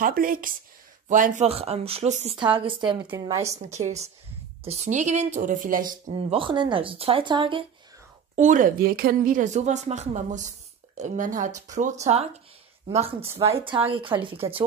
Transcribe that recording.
Publics, wo einfach am Schluss des Tages der mit den meisten Kills das Turnier gewinnt oder vielleicht ein Wochenende, also 2 Tage. Oder wir können wieder sowas machen, man hat pro Tag, machen 2 Tage Qualifikation.